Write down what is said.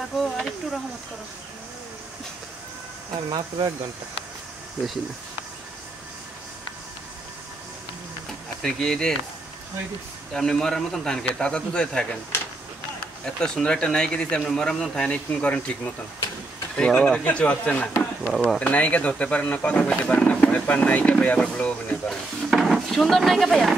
গো, আর একটু রহমত করো। আর মাত্র 1 ঘন্টা, বেশি না। আপনি কি এই আপনি মরার মতন থাকেন কে? তাতা তো থাকেন। এত সুন্দর একটা নায়িকা দিচ্ছে, আপনি মরার মতন থাকেন, অ্যাক্টিং করেন ঠিক মতন, কিছু হচ্ছে না। নায়িকা ধরতে পারেন না, কথা কইতে পারেন না, ভয় পান নায়িকা ভাই, আবার বলে অভিনয় করেন। সুন্দর নায়িকা ভাইয়া।